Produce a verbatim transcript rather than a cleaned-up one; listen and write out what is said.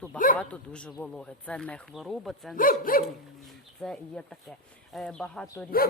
Багато дуже вологи. Це не хвороба, це не шкідник. Це є таке. Е, Багато різних.